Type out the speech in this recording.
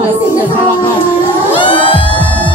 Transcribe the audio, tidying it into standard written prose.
น่ารักมาก